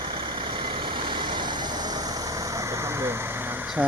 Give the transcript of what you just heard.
เป็นช่องเดิมนะครับ ใช่